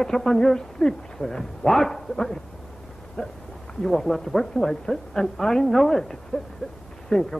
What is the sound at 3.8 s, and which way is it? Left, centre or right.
Speech, centre.